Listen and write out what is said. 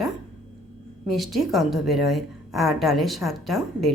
মিষ্টি গন্ধ বেরোয় আর ডালের স্বাদটাও বেড়ে।